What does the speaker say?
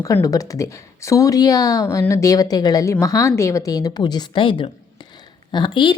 ಕಂಡು ಬರ್ತದೆ. ಸೂರ್ಯವನ್ನು ದೇವತೆಗಳಲ್ಲಿ ಮಹಾನ್ ದೇವತೆ ಎಂದು ಪೂಜಿಸ್ತಾ ಇದ್ದರು. ಈ.